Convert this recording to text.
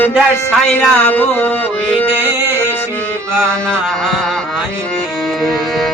দেশ ছাইরা বৈদেশি বানাইলি।